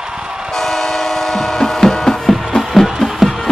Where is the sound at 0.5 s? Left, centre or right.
Centre.